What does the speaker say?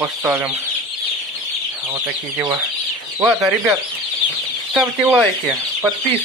Поставим. Вот такие дела. Ладно, ребят, ставьте лайки, подписывайтесь.